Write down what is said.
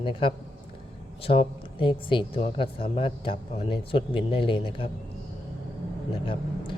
นะครับ ชอบเลข 4 ตัวก็สามารถจับเอาในชุดวินได้เลยนะครับ